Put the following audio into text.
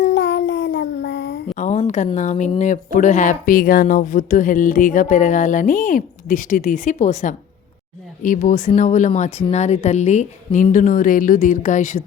అవును కన్నా, మిన్ను ఎప్పుడు హ్యాపీగా నవ్వుతూ హెల్తీగా పెరగాలని దిష్టి తీసి పోసాం. ఈ బోసినవ్వుల మా చిన్నారి తల్లి నిండు నూరేళ్ళు దీర్ఘాయుషు.